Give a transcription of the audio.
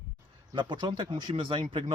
Na początek musimy zaimpregnować.